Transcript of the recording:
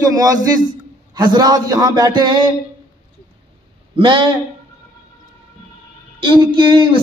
जो मुअज़्ज़िज़ हज़रात यहाँ बैठे हैं, मैं इनकी।